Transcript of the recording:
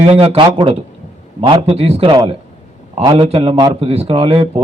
విధంగా కాకూడదు, మార్పు తీసుకురావాలి, ఆలోచనల మార్పు తీసుకురావాలి.